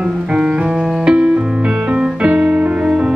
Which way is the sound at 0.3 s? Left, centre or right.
Right.